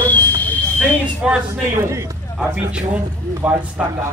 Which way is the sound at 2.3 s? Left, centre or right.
Centre.